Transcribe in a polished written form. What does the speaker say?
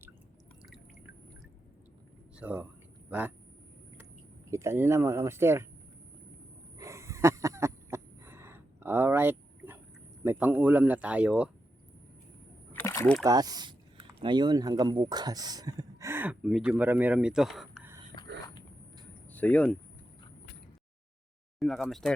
So, ba? Kita niyo na, mga kamaster. Alright. May pangulam na tayo. Bukas. Ngayon hanggang bukas. Medyo marami-rami ito. So yun. Mga kamaster.